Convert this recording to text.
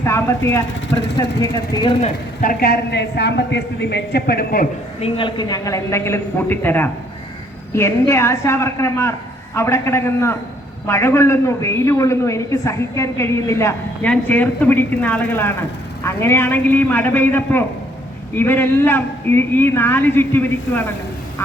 സാമ്പത്തിക പ്രതിസന്ധിയൊക്കെ തീർന്ന് സർക്കാരിന്റെ സാമ്പത്തിക സ്ഥിതി മെച്ചപ്പെടുമ്പോൾ നിങ്ങൾക്ക് ഞങ്ങൾ എന്തെങ്കിലും കൂട്ടിത്തരാം. എന്റെ ആശാവർക്കർമാർ അവിടെ കിടക്കുന്ന മഴ കൊള്ളുന്നു, വെയിൽ കൊള്ളുന്നു, എനിക്ക് സഹിക്കാൻ കഴിയുന്നില്ല. ഞാൻ ചേർത്ത് പിടിക്കുന്ന ആളുകളാണ്. അങ്ങനെയാണെങ്കിൽ ഈ മഴ പെയ്തപ്പോ ഇവരെല്ലാം ഈ നാല് ചുറ്റും ഇരിക്കുവാണല്ലോ.